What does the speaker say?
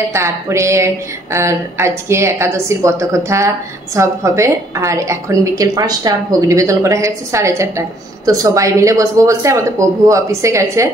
তারপরে আর আজকে একাদশীর ব্রতকথা সব হবে। আর এখন বিকেল 5টা, ভোগ নিবেদন করা হয়েছে 4:30। তো সবাই মিলে বসবো বলতে আমাদের প্রভু অফিসে গেছে।